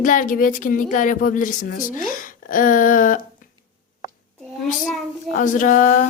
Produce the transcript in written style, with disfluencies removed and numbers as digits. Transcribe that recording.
Gibi etkinlikler yapabilirsiniz. Azra.